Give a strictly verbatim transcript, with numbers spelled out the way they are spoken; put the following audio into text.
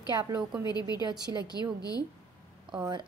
कि आप लोगों को मेरी वीडियो अच्छी लगी होगी और।